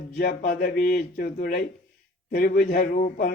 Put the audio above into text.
పదవీచ్యుతుడై త్రిభుజ రూపం.